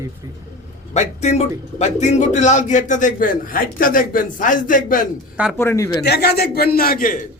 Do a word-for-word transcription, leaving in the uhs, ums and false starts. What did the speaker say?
ভাই তিন বুটি, ভাই তিন বুটি লাল গিয়ারটা দেখবেন, হাইটটা দেখবেন, সাইজ দেখবেন, তারপরে নিবেন। টাকা দেখবেন না আগে।